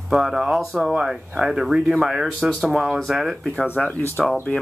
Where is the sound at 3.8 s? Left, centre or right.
Centre.